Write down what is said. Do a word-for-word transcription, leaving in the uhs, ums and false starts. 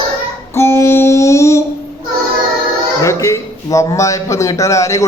കൂ. നോക്കി, ലമ്മായപ്പോ നീട്ടാൻ ആരെ?